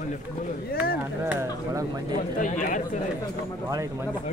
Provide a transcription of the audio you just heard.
ಅಂದ್ರೆ ಒಳಗೆ ಮಂದಿ ಭಾಳ ಐತಿ ಮಂದಿ.